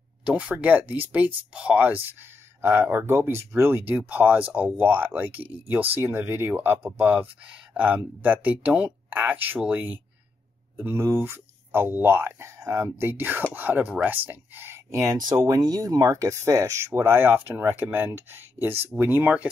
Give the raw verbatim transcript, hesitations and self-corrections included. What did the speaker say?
Don't forget, these baits pause, uh, or gobies really do pause a lot. Like you'll see in the video up above, um, that they don't actually move a lot. Um, they do a lot of resting. And so when you mark a fish, what I often recommend is when you mark a